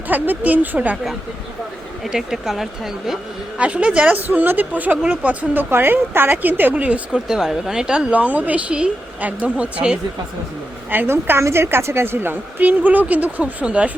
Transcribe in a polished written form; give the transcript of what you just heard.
থাকবে 300 টাকা। এটা একটা কালার থাকবে। আসলে যারা সুন্নতি পোশাকগুলো পছন্দ করে তারা কিন্তু এগুলো ইউজ করতে পারবে, কারণ এটা লংও বেশি, একদম হচ্ছে একদম কামিজের কাছাকাছি লং। প্রিন্টগুলো কিন্তু খুব সুন্দর। আসলে।